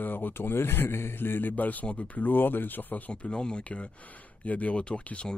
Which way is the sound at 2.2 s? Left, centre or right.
Left.